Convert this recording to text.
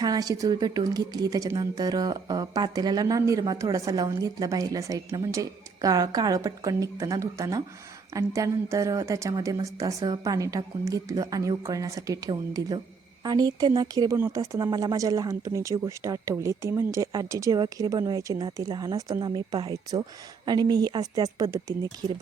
छान अशी चूल पेटवून घेतली. त्याच्यानंतर पातेल्याला ना निरमा थोडासा लावून घेतला बाहेरल्या साईडनं, म्हणजे काळं पटकन निघतं ना धुताना. आणि त्यानंतर त्याच्यामध्ये मस्त असं पाणी टाकून घेतलं आणि उकळण्यासाठी ठेवून दिलं. आणि इथे ना खीर बनवत असताना मला माझ्या लहानपणीची गोष्ट आठवली, ती म्हणजे आजी जेव्हा खीर बनवायची ना, ती लहान असताना मी पाहायचो आणि मीही आज त्याच पद्धतीने खीर.